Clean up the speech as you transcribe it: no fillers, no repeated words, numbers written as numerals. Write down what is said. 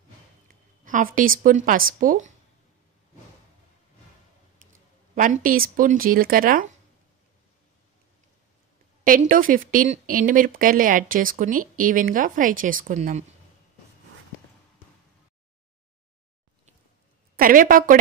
Half tea spoon పసుపు, 1 tea spoon జీలకర్ర, 10 to 15 ఎండుమిరపకాయలు యాడ్ చేసుకుని ఈవెన్గా ఫ్రై చేసుకుందాం. కరివేపాకు కూడా.